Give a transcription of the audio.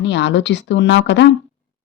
అని ఆలోచిస్తూ ఉన్నావు కదా.